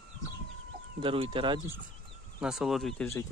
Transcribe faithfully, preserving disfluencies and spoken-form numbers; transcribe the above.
Даруйте радість, насолоджуйтесь життям.